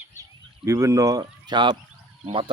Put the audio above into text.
বিভিন্ন সাপ মাথা।